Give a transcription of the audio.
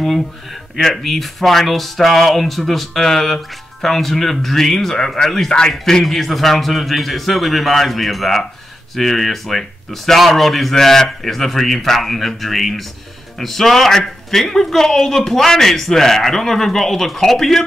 We'll get the final star onto the Fountain of Dreams. At least I think it's the Fountain of Dreams. It certainly reminds me of that. Seriously. The Star Rod is there. It's the freaking Fountain of Dreams. And so I think we've got all the planets there. I don't know if I've got all the copy.